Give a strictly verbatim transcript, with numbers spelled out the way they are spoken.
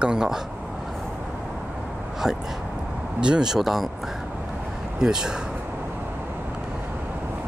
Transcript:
艦が、はい、準初段。よいしょ。